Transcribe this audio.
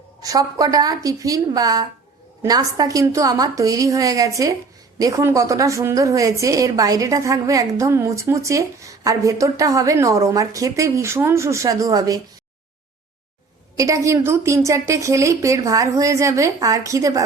সবকটা টিফিন বা নাস্তা কিন্তু আমার তৈরি হয়ে গেছে। দেখুন কতটা সুন্দর হয়েছে। এর বাইরেটা থাকবে একদম মুচমুচে আর ভেতরটা হবে নরম, আর খেতে ভীষণ সুস্বাদু হবে। এটা কিন্তু 3-4টে খেলেই পেট ভার হয়ে যাবে আর খিদে পাবে।